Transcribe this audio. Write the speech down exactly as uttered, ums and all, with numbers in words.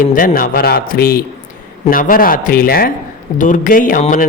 இந்த நவராத்திரி. நவராத்திரியில் துர்க்கை அம்மனை.